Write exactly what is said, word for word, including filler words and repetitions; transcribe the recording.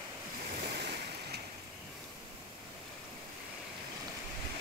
(no speech)